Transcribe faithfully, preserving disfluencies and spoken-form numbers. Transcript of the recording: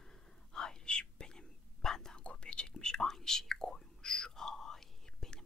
Hayır, benim benden kopya çekmiş, aynı şeyi koymuş. Ay, benim.